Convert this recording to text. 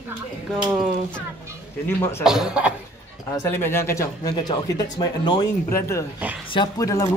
Go. Okay, ni mak saya. Salim, jangan kacau, jangan kacau. Okay, that's my annoying brother. Siapa dalam